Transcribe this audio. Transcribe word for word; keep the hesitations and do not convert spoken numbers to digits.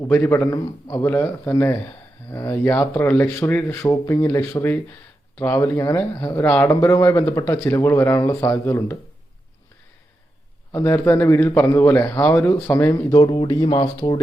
ഉപരിപഠനം, അതുപോലെ തന്നെ യാത്രകൾ, luxury shopping, luxury travelling, അങ്ങനെ ഒരു ആഡംബരവുമായി ബന്ധപ്പെട്ട ചിലവുകൾ വരാനുള്ള സാധ്യതകളുണ്ട്. അത് നേരത്തെ തന്നെ വീഡിയോയിൽ പറഞ്ഞതുപോലെ ആ ഒരു സമയം ഇതോടുകൂടി ഈ മാസത്തോടുകൂടി.